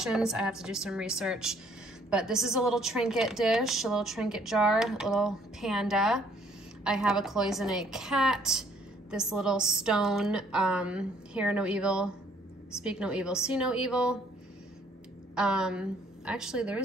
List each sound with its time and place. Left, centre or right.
0.0 s a woman's voice: centre
15.3 s a woman's voice: centre